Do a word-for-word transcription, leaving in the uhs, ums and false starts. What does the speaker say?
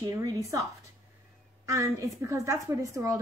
And really soft. And it's because that's where they store all